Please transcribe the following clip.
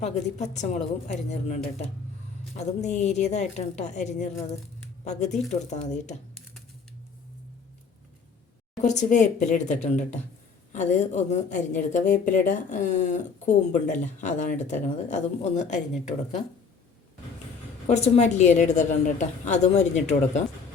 പകുതി പച്ചമുളകും അരിഞ്ഞിടുന്നുണ്ട് കേട്ടോ. അതും നേരിയതായിട്ടാണ് കേട്ടോ അരിഞ്ഞിടുന്നത്. പകുതി ഇട്ട് കൊടുത്താൽ മതി കേട്ടോ. കുറച്ച് വേപ്പില എടുത്തിട്ടുണ്ട് കേട്ടോ. അത് ഒന്ന് അരിഞ്ഞെടുക്കുക. വേപ്പിലയുടെ കൂമ്പുണ്ടല്ലോ, അതാണ് എടുത്തേക്കണത്. അതും ഒന്ന് അരിഞ്ഞിട്ട് കൊടുക്കാം. കുറച്ച് മല്ലിയില എടുത്തിട്ടുണ്ട് കേട്ടോ. അതും അരിഞ്ഞിട്ട് കൊടുക്കാം.